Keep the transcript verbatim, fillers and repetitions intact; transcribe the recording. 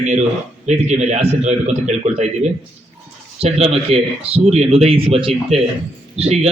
ಗಣ್ಯರು ವೇದಿಕೆ ಮೇಲೆ ಆಸೀನರಾಗಬೇಕು ಅಂತ ಕೇಳ್ಕೊಳ್ತಾ ಇದ್ದೀವಿ. ಚಂದ್ರಮಕ್ಕೆ ಸೂರ್ಯನುದಯಿಸುವ ಚಿಂತೆ, ಶ್ರೀ.